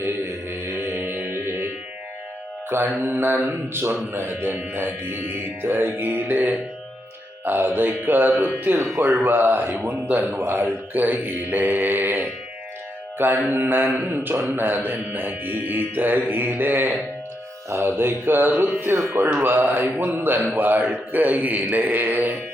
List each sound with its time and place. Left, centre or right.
0.0 s mantra: right
3.0 s a man's voice: right
13.1 s mantra: right
13.5 s speech: right